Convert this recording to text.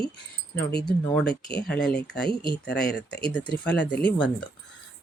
ನೋಡಿ, ಇದು ನೋಡೋಕ್ಕೆ ಅಳಲೆಕಾಯಿ ಈ ಥರ ಇರುತ್ತೆ. ಇದು ತ್ರಿಫಲದಲ್ಲಿ ಒಂದು.